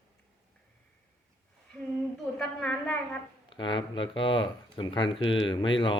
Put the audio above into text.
ดูดซับน้ำได้ครับ ครับ แล้วก็สำคัญคือไม่ร้อน